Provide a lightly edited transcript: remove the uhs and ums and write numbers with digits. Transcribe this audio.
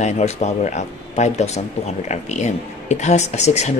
Horsepower at 5,200 RPM. It has a 600